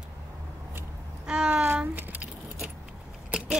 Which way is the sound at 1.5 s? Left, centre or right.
Right.